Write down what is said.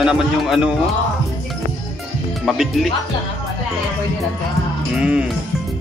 Naman yung ano, mabidli.